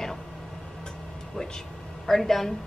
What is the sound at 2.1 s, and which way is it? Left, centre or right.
Speech, centre.